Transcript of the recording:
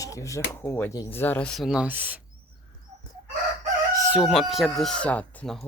Вже ходять. Зараз у нас 7:50 на.